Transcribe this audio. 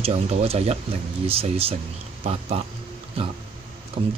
像度咧就係1024×800啊，咁。